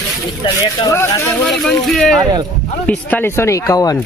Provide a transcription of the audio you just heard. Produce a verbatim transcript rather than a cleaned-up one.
પિસ્તાલીસો ને એકાવન.